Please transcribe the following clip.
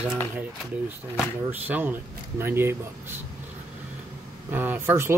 Had it produced, and they're selling it 98 bucks. First look.